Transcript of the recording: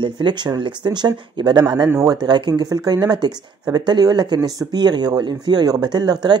ال flexion وال extension، يبقى ده معناه ان هو tracking في ال kinematics. فبالتالي يقول لك ان ال superior وال inferior patellar.